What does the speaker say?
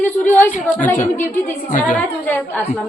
চুরি হয়েছে, গতকাল আমি ডিউটি দিয়েছি, সারা রাত হয়ে আসলাম।